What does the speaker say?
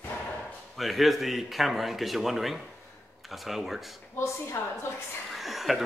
Well, here's the camera in case you're wondering. That's how it works. We'll see how it looks.